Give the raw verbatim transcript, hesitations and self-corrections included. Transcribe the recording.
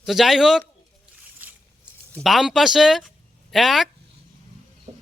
তো যাই হোক, বাম পাশে এক।